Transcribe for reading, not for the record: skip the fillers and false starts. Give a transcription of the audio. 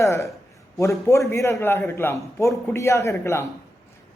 ஒரு போர் வீரர்களாக இருக்கலாம், போர்க்குடியாக இருக்கலாம்.